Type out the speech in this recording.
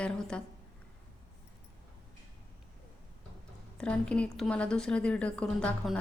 होतात. तर आणखीन एक तुम्हाला दुसरं दिरडं करून दाखवणार.